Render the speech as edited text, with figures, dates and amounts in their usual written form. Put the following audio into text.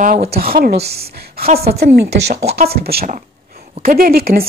والتخلص خاصة من تشققات البشرة. وكذلك.